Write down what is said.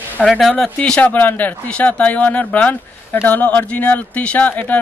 আর এটা হলো তিশা ব্র্যান্ডের, তিশা তাইওয়ানের ব্র্যান্ড, এটা হলো অরিজিনাল তিশা।